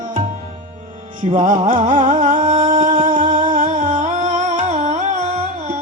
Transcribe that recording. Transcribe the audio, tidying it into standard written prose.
Shiva.